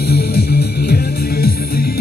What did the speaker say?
(no speech)